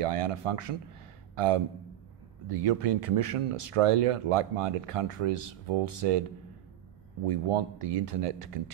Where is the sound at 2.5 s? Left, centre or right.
Right.